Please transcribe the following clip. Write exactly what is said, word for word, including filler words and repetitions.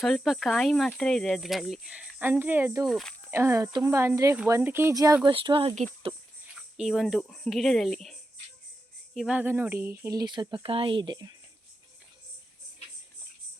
ಸ್ವಲ್ಪ ಕಾಯಿ ಮಾತ್ರ ಇದೆ ಅದರಲ್ಲಿ. ಅಂದರೆ ಅದು ತುಂಬ ಅಂದರೆ ಒಂದು ಕೆ ಜಿ ಆಗುವಷ್ಟು ಆಗಿತ್ತು ಈ ಒಂದು ಗಿಡದಲ್ಲಿ. ಇವಾಗ ನೋಡಿ, ಇಲ್ಲಿ ಸ್ವಲ್ಪ ಕಾಯಿ ಇದೆ.